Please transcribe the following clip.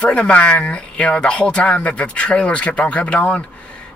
Friend of mine, you know, the whole time that the trailers kept on coming on,